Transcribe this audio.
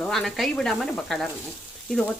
ஆனால் கைவிடாமல் நம்ம கலரணும். இது.